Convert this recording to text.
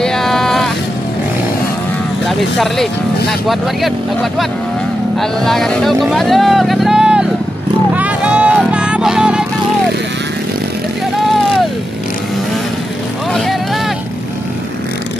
Ya. Grabe si Charlie. Nagwadwad yun, nagwadwad. Ala kanino kumadol, kadol. Kadol, pabol, ay pabol. Let's go, Dol. Okay, relax.